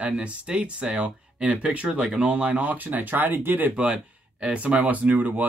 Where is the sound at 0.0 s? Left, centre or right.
Right.